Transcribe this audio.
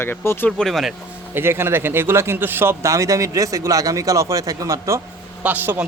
প্রচুর পরিমাণের। এই যে এখানে দেখেন, এগুলা কিন্তু সব দামি দামি ড্রেস, এগুলো আগামীকাল অফারে থাকবে মাত্র 550।